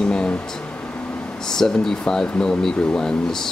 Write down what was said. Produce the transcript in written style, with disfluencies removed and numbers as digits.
Mount 75mm lens.